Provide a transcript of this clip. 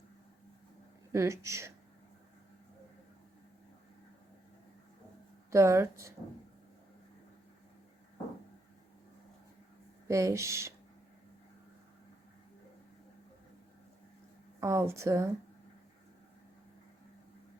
3, 4, 5, 6.